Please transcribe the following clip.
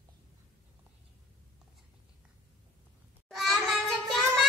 Selamat mencoba.